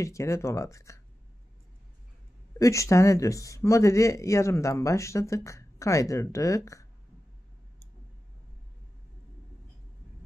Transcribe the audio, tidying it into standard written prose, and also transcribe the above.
Bir kere doladık. 3 tane düz. Modeli yarımdan başladık. Kaydırdık.